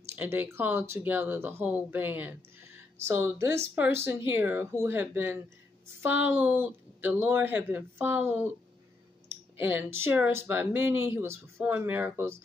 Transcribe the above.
And they called together the whole band. So this person here who had been followed, the Lord had been followed and cherished by many. He was performing miracles.